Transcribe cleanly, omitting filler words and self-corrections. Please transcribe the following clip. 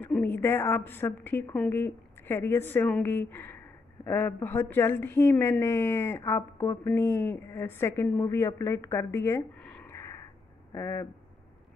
उम्मीद है आप सब ठीक होंगी, खैरियत से होंगी। बहुत जल्द ही मैंने आपको अपनी second movie upload कर दी है।